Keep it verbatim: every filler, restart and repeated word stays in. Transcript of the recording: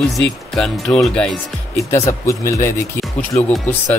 Music control guys, इतना सब कुछ मिल रहा है। देखिए कुछ लोगों को।